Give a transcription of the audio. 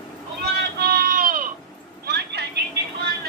ও মা গো, মা ছাড়িয়ে।